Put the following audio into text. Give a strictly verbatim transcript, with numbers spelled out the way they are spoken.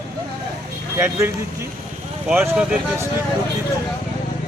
Cadbury দিচ্ছি, বয়স্কদের biscuit দুধ দিচ্ছি।